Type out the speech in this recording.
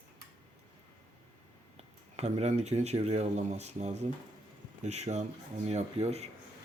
Kameranın ilk önce çevreye yollaması lazım. Ve şu an onu yapıyor.